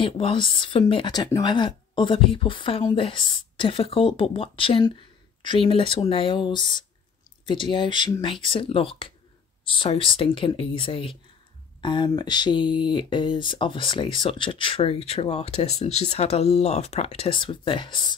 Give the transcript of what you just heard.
It was for me, I don't know whether other people found this difficult, but watching Dreamy Little Nails video, she makes it look so stinking easy. She is obviously such a true, true artist, and she's had a lot of practice with this.